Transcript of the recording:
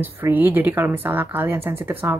Free. Jadi kalau misalnya kalian sensitif sama